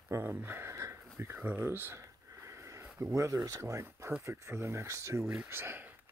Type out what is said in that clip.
Because the weather is like perfect for the next 2 weeks.